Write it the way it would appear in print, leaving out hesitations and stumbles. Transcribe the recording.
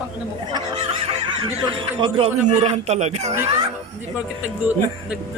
Hindi porket Oh, grabe, murahan talaga. Hindi porket.